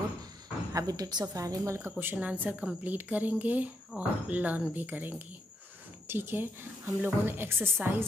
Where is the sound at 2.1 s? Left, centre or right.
Right.